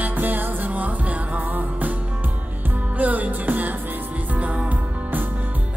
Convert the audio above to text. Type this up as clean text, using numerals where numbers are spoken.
Bells and washed out horns blew into my face with scorn.